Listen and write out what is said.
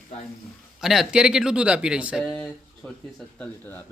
ટાઈમનું. અને અત્યારે કેટલું દૂધ આપી રહી સાહેબ? અત્યારે 16થી 17 લીટર આપે.